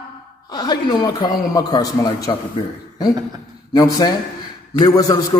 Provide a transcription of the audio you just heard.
How you know my car? I want my car smell like chocolate berry. Hmm? You know what I'm saying? Midwest underscore.